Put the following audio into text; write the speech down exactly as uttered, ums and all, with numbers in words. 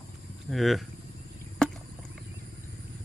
เออ